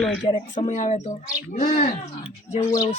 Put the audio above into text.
હોય, ક્યારેક સમય આવે તો જેવું એવું.